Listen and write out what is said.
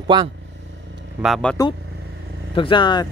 Quang và Bluetooth. Thực ra.